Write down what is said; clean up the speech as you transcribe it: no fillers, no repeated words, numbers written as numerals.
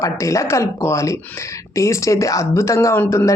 పట్టేలా కలుపుకోవాలి. టేస్ట్ అయితే అద్భుతంగా ఉంటుందండి.